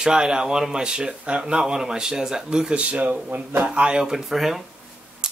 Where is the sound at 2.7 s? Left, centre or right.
Right; by 4.6 s centre.